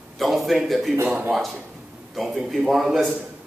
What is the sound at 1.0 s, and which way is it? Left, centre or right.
Speech, centre.